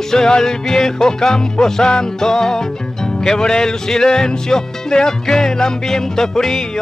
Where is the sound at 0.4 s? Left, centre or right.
Centre.